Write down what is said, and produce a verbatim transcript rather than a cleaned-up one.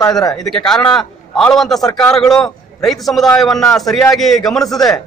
ಇದ್ದಾರೆ. ಇದಕ್ಕೆ ಕಾರಣ ಆಳುವಂತ ಸರ್ಕಾರಗಳು ರೈತ ಸಮುದಾಯವನ್ನ ಸರಿಯಾಗಿ ಗಮನಿಸದೆ.